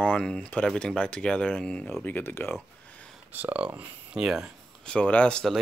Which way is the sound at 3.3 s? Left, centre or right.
Right.